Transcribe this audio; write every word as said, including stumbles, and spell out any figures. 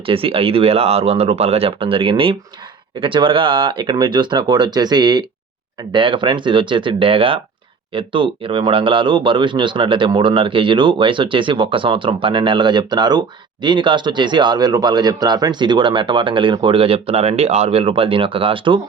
వచ్చేసి ఐదు వేల ఆరు వందల రూపాయలుగా చెప్పడం జరిగింది. ఇక చివరగా ఇక్కడ మీరు చూస్తున్న కోడి వచ్చేసి డేగ ఫ్రెండ్స్. ఇది వచ్చేసి డేగ. ఎత్తు ఇరవై మూడు అంగుళాలు, బరువు విషయం చూసుకున్నట్లయితే మూడున్నర కేజీలు, వయసు వచ్చేసి ఒక్క సంవత్సరం పన్నెండు నెలలుగా చెప్తున్నారు. దీని కాస్ట్ వచ్చేసి ఆరు వేల రూపాయలుగా చెప్తున్నారు ఫ్రెండ్స్. ఇది కూడా మెట్టవాటం కలిగిన కోడిగా చెప్తున్నారండి. ఆరు వేల రూపాయలు దీని యొక్క కాస్టు.